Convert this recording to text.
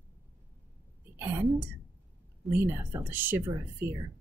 The end? Lena felt a shiver of fear.